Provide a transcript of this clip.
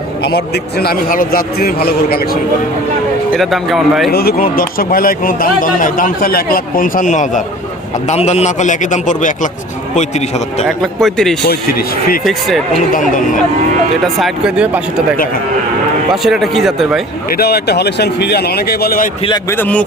আমার দিক থেকে আমি ভালো যাচ্ছি, আমি ভালো করে কালেকশন করি। এটার দাম কেমন ভাই? এটা যদি কোনো দর্শক ভাই লাগে কোনো দাম দর নাই, দাম চাইলে 1,55,000, আর দাম দর না করলে একই দাম পড়বে 1,35,000 টাকা। 1,35,000। 35 fix. Fixed rate. কোনো দাম দর নাই। তো এটা সাইড করে দিবে, পাশেরটা দেখা। দেখেন। পাশের এটা কি জাতের ভাই? এটাও একটা হলস্টাইন ফ্রিজিয়ান। অনেকেই বলে ভাই ফিলাক বেঁধে মুখ।